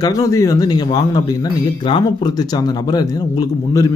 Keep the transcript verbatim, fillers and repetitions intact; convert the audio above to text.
கடனுதவி வந்து நீங்கள் வாங்கணும் அப்படின்னா நீங்கள் கிராமப்புறத்தை சார்ந்த நபராக இருந்தீங்கன்னா உங்களுக்கு முன்னுரிமை.